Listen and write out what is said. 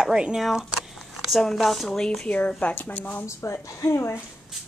Right now, so I'm about to leave here back to my mom's, but anyway.